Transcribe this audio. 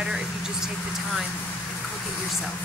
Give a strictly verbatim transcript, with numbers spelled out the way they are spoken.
Better if you just take the time and cook it yourself.